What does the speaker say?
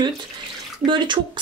Böyle çok